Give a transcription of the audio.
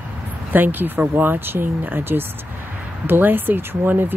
Thank you for watching. I just bless each one of you.